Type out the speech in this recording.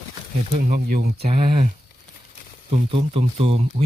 เห็ดเพิ่งนกยูงจ้า ตุ่มตุ่มตุ่มตุ่มอุ้ย